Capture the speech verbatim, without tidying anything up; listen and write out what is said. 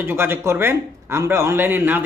যোগাযোগ করবেন। আমরা অনলাইনে না।